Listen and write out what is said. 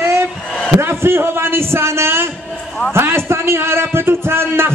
Րաֆֆի Հովհաննիսյանը, Հայաստանի Հանրապետության։